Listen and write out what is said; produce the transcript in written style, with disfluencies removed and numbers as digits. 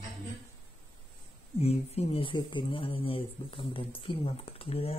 I film jest ale nie jest dobrym filmem, który.